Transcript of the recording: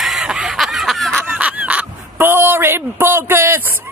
Boring buggers!